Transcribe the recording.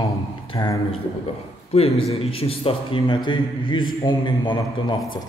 Tam təmirdir bu da. Bu evimizin ilkin start qiyməti 110 min manatdan nağd satılır.